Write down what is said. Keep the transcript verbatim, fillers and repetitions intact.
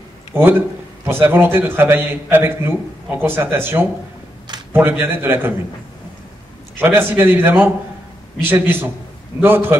Aude, pour sa volonté de travailler avec nous en concertation pour le bien-être de la commune. Je remercie bien évidemment Michel Bisson, notre